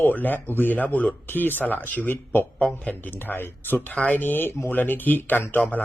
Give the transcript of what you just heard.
และวีรบุรุษที่สละชีวิตปกป้องแผ่นดินไทย สุดท้ายนี้มูลนิธิกันจอมพลัง